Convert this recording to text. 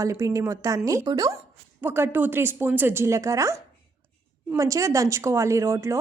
పిండి మొత్తాన్ని. ఇప్పుడు ఒక 2-3 స్పూన్స్ జీలకర్ర మంచిగా దంచుకోవాలి రోట్లో.